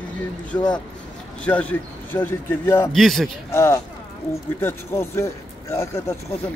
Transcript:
Jî jê kiriye. Gîsik. Ha, û gote çiqas e, heqê te çiqas e?